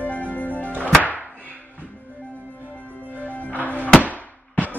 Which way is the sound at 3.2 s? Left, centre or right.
Left.